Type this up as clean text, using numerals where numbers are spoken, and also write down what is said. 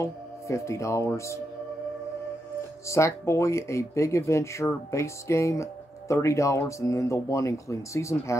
$50. Sackboy, A Big Adventure base game, $30, and then the one including season pass,